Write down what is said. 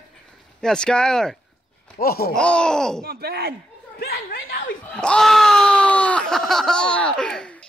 Yeah, Skylar. Oh. Oh! Come on, Ben. Ben, right now he's... Oh!